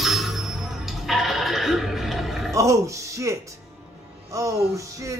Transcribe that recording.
Oh shit! Oh shit.